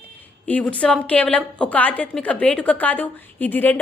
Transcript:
ఈ ఉత్సవం కేవలం ఒక ఆధ్యాత్మిక వేడుక కాదు, ఇది రెండు.